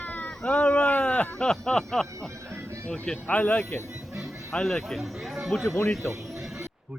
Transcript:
Alright. Okay, I like it. I like it. Mucho bonito.